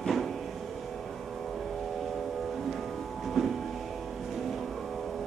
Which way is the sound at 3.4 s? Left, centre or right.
Centre.